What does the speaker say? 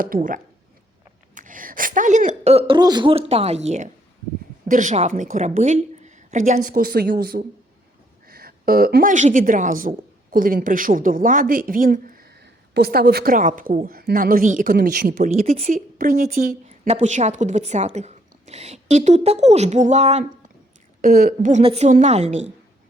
Сталін розгортає державний корабель Радянського Союзу. Майже відразу, коли він прийшов до влади, він поставив крапку на новій економічній політиці, прийнятій на початку 20-х. І тут також був національний.